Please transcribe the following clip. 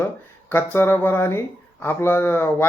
कच्चा रबर आणि आपला.